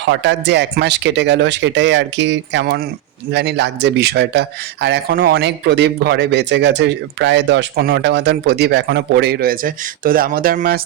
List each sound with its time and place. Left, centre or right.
0.1 s a man's voice: right